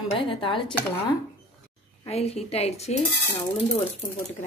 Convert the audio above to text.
நம்ம இதை தாளிச்சுக்கலாம். Oil heat ஆயிடுச்சு. நான் உளுந்து ஒரு ஸ்பூன் போட்டுக்கிறேன்.